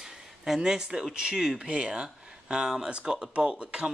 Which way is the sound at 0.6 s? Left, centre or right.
Right.